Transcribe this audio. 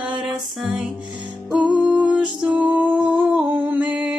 Os do meu.